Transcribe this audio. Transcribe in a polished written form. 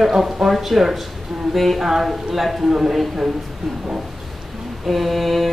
Of our church, they are Latin American people.